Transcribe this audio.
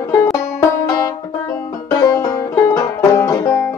(no speech)